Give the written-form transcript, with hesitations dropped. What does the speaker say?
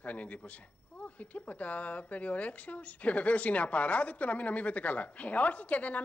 Κάνει εντύπωση. Όχι, τίποτα, περί ορέξεως. Και βεβαίως είναι απαράδεκτο να μην αμείβεται καλά. Όχι και δεν.